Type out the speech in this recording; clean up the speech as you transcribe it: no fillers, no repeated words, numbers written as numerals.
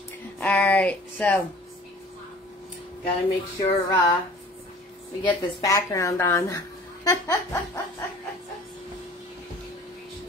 Alright, so gotta make sure we get this background on.